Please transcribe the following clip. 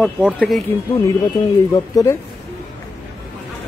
পর থেকেই কিন্তু নির্বাচনের এই দপ্তরে।